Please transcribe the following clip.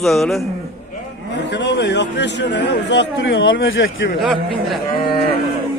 Ağılı. Erkan abi yaklaş şöyle ya, uzak duruyorsun almayacak gibi. 4000 lira.